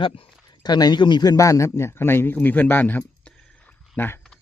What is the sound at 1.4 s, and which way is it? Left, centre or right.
Speech, left.